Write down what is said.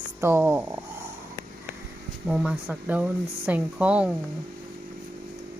Tuh, mau masak daun singkong.